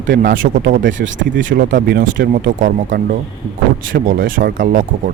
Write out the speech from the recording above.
নাশকতা ও দেশের স্থিতিশীলতা বিনষ্টের মতো কর্মকাণ্ড ঘটছে বলে সরকার লক্ষ্য করছে।